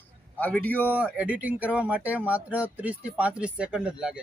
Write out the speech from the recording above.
આ video editing કરવા માટે માત્ર 30થી 35 સેકન્ડ જ લાગે.